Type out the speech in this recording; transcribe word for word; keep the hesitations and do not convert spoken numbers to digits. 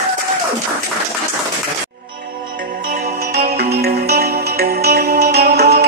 (no speech)